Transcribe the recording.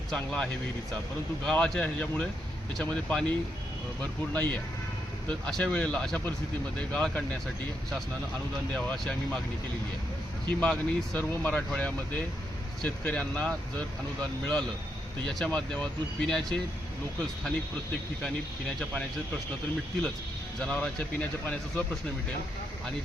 चांगला आहे विहिरीचा, परंतु गाळाच्या ह्याच्यामुळे त्याच्यामध्ये पाणी भरपूर नाही आहे. तर अशा वेळेला, अशा परिस्थितीमध्ये गाळ काढण्यासाठी शासनानं अनुदान द्यावं अशी आम्ही मागणी केलेली आहे. ही मागणी सर्व मराठवाड्यामध्ये शेतकऱ्यांना जर अनुदान मिळालं तर याच्या माध्यमातून पिण्याचे लोकल स्थानिक प्रत्येक ठिकाणी पिण्याच्या पाण्याचे प्रश्न तर मिटतीलच, जनावरांच्या पिण्याच्या पाण्याचा सुद्धा प्रश्न मिटेल आणि.